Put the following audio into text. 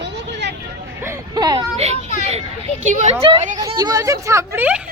হ্যাঁ। কি বলছো, কি বলছো? ছাপড়ি।